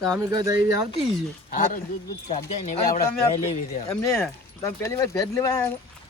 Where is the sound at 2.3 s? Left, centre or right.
Centre.